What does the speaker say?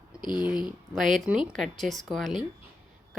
ఈ వైర్ని కట్ చేసుకోవాలి.